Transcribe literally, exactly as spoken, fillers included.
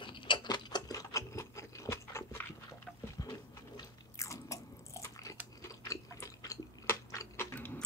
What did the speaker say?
(no speech)